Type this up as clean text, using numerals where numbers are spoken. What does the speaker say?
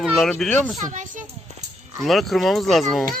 Bunları biliyor musun? Bunları kırmamız lazım ama.